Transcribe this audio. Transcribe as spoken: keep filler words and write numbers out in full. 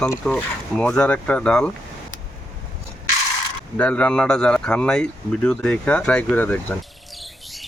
অত্যন্ত মজার একটা ডাল। ডাল রান্নাটা যারা খান নাই, ভিডিও দেখা ট্রাই করে দেখবেন।